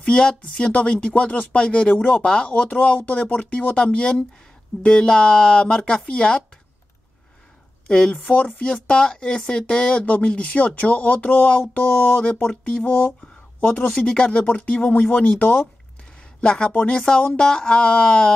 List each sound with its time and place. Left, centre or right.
0.0 s speech: centre
7.9 s speech: centre; by 11.5 s left
11.6 s a sound: left
12.4 s speech: centre
13.7 s speech: left
14.0 s speech: centre
14.4 s a sound: left
14.7 s speech: left
16.3 s speech: centre